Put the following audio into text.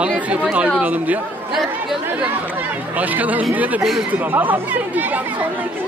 Anons yapın Aygün Hanım diye. Başkan Hanım diye de belirtin ama. Ama bir şey diyeceğim. Sonraki.